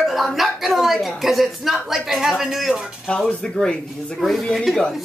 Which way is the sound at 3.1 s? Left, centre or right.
Centre.